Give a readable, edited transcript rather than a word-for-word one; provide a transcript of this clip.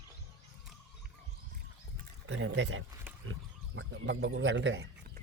ตัวนี้มันไปใส่ บักอ้วนมันไปใส่